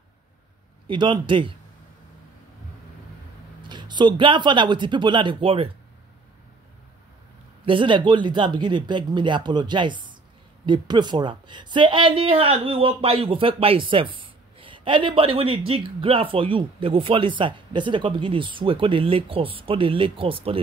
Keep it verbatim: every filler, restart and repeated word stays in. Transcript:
E don dey. So grandfather with the people now dey quarrel. They say they go lead down, begin dey beg me, they apologize, they pray for am. Say any hand we walk by you go first by yourself. Anybody when they dig ground for you, they go fall inside. They say they come begin dey swear, come dey lay curse, come dey lay curse, come dey.